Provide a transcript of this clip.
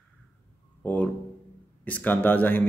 और इसका अंदाज़ा ही।